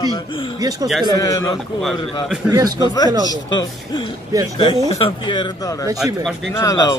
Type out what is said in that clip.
Pij. Bierz kostkę Ja jestem lodu. No kurwa. Bierz kostkę lodu. Bierz do ust. Ja pierdolę. Lecimy. Ale ty masz większą Nalał.